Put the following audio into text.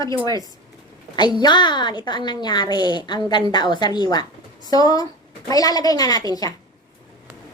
Viewers. Ayan, ito ang nangyari. Ang ganda oh, sariwa. So, mailalagay nga natin siya.